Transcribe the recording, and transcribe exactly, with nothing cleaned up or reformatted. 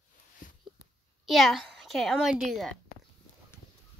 Yeah, okay, I'm gonna do that.